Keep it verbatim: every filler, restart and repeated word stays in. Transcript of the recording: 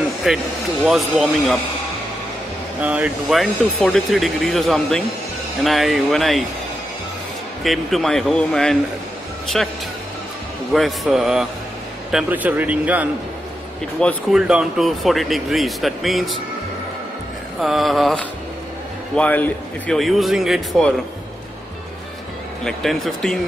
It was warming up. Uh, it went to forty-three degrees or something, and I when I came to my home and checked with uh, temperature reading gun, it was cooled down to forty degrees. That means uh, while if you're using it for like ten fifteen